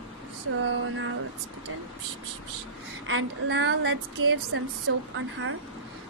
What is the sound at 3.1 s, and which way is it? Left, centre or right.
Speech, right.